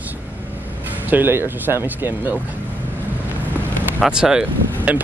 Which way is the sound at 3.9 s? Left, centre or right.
Centre.